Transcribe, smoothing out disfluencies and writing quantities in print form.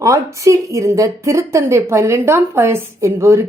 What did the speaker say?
ஆட்சியில் இருந்த திருத்தந்தை 12ஆம் பயஸ் என்பவருக்கு.